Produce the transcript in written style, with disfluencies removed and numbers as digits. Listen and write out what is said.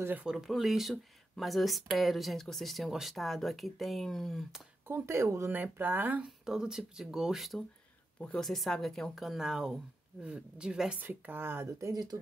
Já foram pro lixo, mas eu espero, gente, que vocês tenham gostado. Aqui tem conteúdo, né, pra todo tipo de gosto, porque vocês sabem que aqui é um canal diversificado, tem de tudo.